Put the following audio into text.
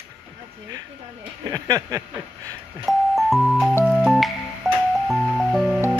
아, 재밌긴 하네.